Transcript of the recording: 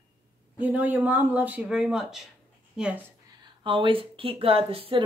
You know, your mom loves you very much. Yes. Always keep God the center.